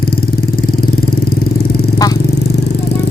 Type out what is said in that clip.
ไป